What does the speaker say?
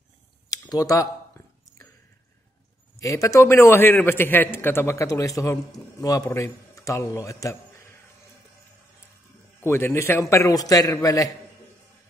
Eipä tuo minua hirveästi hetkata, vaikka tulisi tuohon naapurin taloon, että kuitenkin se on perustervele.